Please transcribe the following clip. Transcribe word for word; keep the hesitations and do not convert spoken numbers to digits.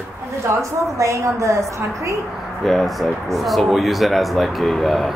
And the dogs love laying on the concrete. Yeah, it's like, we'll, so, so we'll use it as like a uh,